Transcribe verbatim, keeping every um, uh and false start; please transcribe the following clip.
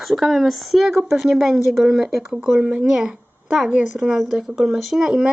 Szukamy Messiego, pewnie będzie gol jako gol. Nie. Tak, jest Ronaldo jako goal machina i.